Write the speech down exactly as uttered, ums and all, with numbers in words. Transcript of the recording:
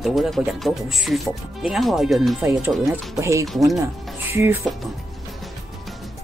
到咧，個人都好舒服。點解佢話潤肺嘅作用咧？個氣管啊舒服啊。